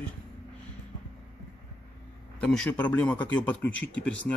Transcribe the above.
Там еще проблема, как ее подключить, теперь снять.